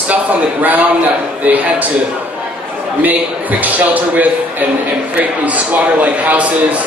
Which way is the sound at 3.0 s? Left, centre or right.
Right.